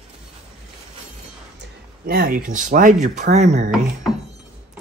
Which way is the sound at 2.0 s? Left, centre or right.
Right.